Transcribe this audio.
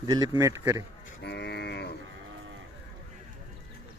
Dilip Metkare.